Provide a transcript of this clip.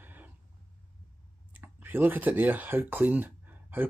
If you look at it there, how clean, how